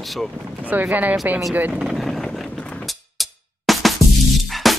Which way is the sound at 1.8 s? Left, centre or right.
Centre.